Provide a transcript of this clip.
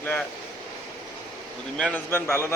যদি ম্যানেজমেন্ট ভালো না।